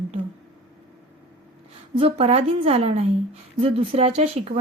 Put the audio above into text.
जो पराधीन झाला नाही, जो दुसऱ्याच्या शिकवण.